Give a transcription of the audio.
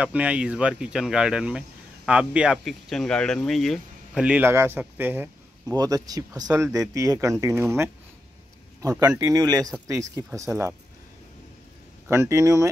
अपने इस बार kitchen garden में। आप भी आपके किचन गार्डन में ये फली लगा सकते हैं, बहुत अच्छी फसल देती है कंटिन्यू में, और कंटिन्यू ले सकते हैं इसकी फसल आप कंटिन्यू में।